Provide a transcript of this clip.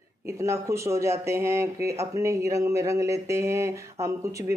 इतना खुश हो जाते हैं कि अपने ही रंग में रंग लेते हैं। हम कुछ भी।